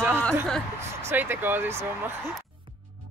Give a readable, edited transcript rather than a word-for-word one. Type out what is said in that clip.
Esatto. Solite cose, insomma.